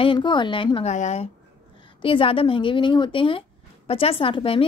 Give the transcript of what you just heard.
मैंने इनको ऑनलाइन ही मंगाया है, तो ये ज़्यादा महंगे भी नहीं होते हैं, 50-60 रुपये में।